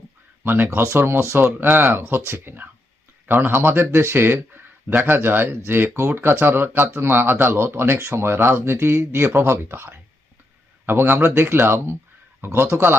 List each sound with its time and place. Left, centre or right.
0.4 s a man's voice: right